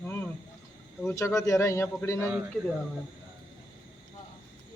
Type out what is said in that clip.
ઉચકો ત્યારે અહીંયા પકડીને જ ઉચકી દેવાનું.